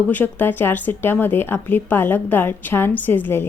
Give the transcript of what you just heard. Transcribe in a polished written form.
बघू शकता 4 शिट्ट्यामध्ये आपली पालक डाळ छान शिजलेली.